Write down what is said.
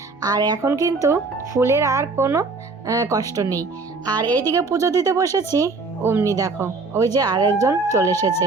আর এখন কিন্তু ফুলের আর কোনো কষ্ট নেই। আর এইদিকে পুজো দিতে বসেছি, অমনি দেখো ওই যে আরেকজন চলে এসেছে।